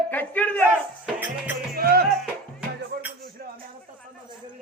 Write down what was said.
కట్టిడిదే. కొడుకు చూసినావా? మేనత్త దగ్గర.